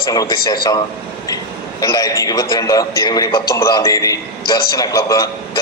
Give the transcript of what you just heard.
വർഷങ്ങൾക്ക് ശേഷം 2022 ജനുവരി 19-ാം തീയതി ദർശന ക്ലബ്ബ്.